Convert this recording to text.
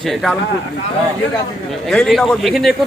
এটা আলমপুর ব্রিজ, নগর। এখানে।